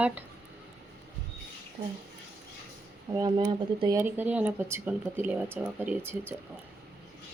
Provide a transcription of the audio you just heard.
8. તો હવે અમે આ બધું તૈયારી કરીએ અને પછી ગણપતિ લેવા જવા કરીએ છીએ. ચલો.